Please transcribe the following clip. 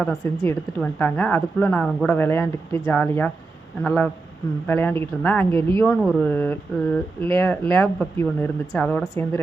செஞ்சு எடுத்துகிட்டு வந்துட்டாங்க. அதுக்குள்ளே நான் அவங்க கூட விளையாண்டுக்கிட்டு ஜாலியாக நல்லா விளையாண்டுக்கிட்டு இருந்தேன். அங்கே லியோன்னு ஒரு லேப் பப்பி ஒன்று இருந்துச்சு. அதோடு சேர்ந்து.